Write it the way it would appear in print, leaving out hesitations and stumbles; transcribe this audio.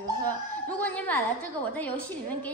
如说，如果你买了这个，我在游戏里面给。